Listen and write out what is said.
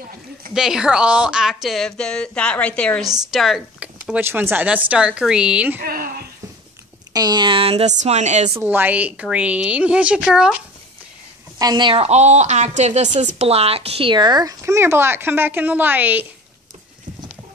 They are all active. That right there is dark. Which one's that? That's dark green. And this one is light green. Here's your girl. And they are all active. This is black here. Come here, black. Come back in the light.